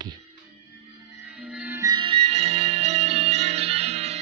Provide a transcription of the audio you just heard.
Ki.